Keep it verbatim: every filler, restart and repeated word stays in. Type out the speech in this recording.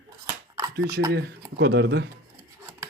Kutu içeriği bu kadardı.